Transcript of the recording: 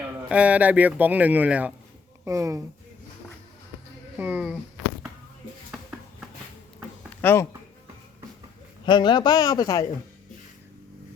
เออได้เบียร์กระป๋องหนึ่งนู่นแล้ว เออ เอา แห้งแล้วไปเอาไปใส่